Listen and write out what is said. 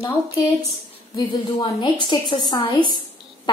Now kids, we will do our next exercise.